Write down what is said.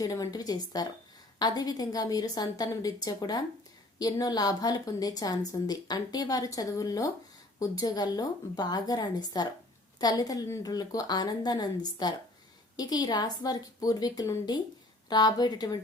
చేయడం వంటివి చేస్తారు. అదేవిధంగా మీరు సంతానం రీత్యా కూడా ఎన్నో లాభాలు పొందే ఛాన్స్ ఉంది. అంటే వారు చదువుల్లో, ఉద్యోగాల్లో బాగా రాణిస్తారు. తల్లిదండ్రులకు ఆనందాన్ని అందిస్తారు. ఇక ఈ రాశి వారికి పూర్వీకుల నుండి రాబోయేటటువంటి